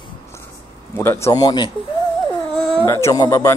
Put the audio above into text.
Budak comot ni. Budak comot baba.